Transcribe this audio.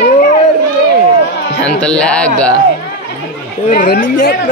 ఎంత లాగా. రన్నింగ్.